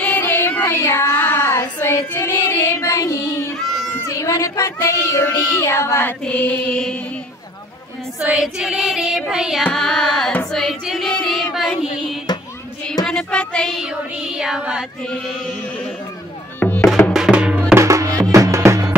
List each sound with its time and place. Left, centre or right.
0.0 s child singing: left
6.2 s mantra: left
6.7 s carnatic music: centre
8.2 s child singing: centre
9.8 s carnatic music: centre
10.5 s singing: centre
11.1 s child singing: centre
12.3 s a sound: left
13.0 s child singing: centre
13.8 s child singing: centre
16.5 s music: left
17.1 s music: centre
17.7 s music: right